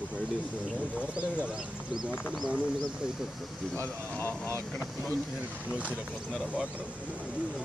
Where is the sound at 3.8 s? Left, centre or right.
Left.